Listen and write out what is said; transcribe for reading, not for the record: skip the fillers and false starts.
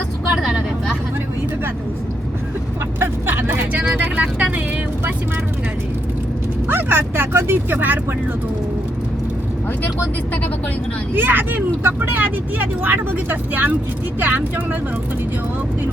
सुकाड झाला त्याचा. अरे इथं का तो? ह्याच्या नादाक लागता नाही, उपाशी मारून घाले. होय का, त्या कधी इतके बाहेर पडलो तो. अहो, तर कोण दिसता का बघ कळींगण आली. ती आधी तकडे आधी, ती आधी वाट बघित असते आमची. ती त्या आमच्या भरवतली जेव.